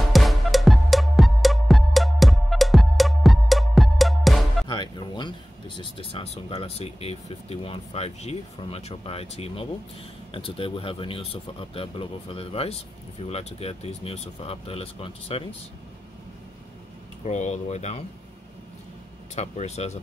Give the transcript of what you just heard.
Hi everyone, this is the Samsung Galaxy A51 5G from Metro by T-Mobile, and today we have a new software update available for the device. If you would like to get this new software update, let's go into settings, scroll all the way down, tap where it says.